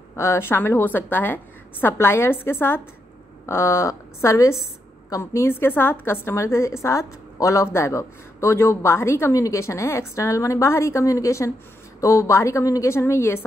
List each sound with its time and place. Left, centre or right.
0.1 s a woman's voice: left
9.3 s a woman's voice: left
12.8 s a woman's voice: left